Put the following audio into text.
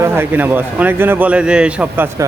হয় কিনা বস? অনেকজনে বলে যে এই সব কাজটা।